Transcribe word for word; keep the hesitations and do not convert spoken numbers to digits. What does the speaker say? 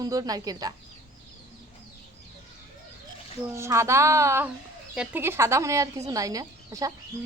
সুন্দর নারকেলটা, সাদা, এর থেকে সাদা মনে আর কিছু নাই না। আচ্ছা।